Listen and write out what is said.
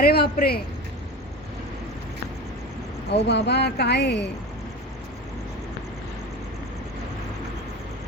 अरे बापरे! अहो बाबा, काय आहे?